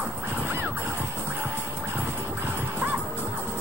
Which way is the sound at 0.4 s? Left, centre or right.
Right.